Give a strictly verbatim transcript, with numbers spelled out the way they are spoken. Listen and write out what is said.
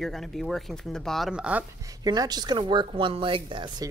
You're gonna be working from the bottom up. You're not just gonna work one leg though, so